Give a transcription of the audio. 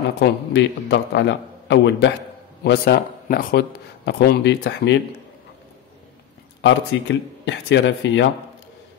نقوم بالضغط على أول بحث وسنأخذ نقوم بتحميل article احترافية.